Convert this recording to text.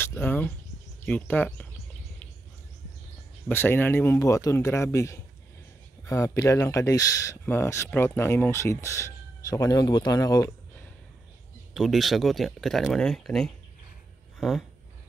Ang yuta. Basta inani mong buhaton, grabe. Pila lang ka days ma-sprout na ang imong seeds. So kani gibutang nako 2 days ago, kita ni man eh kani. Ha?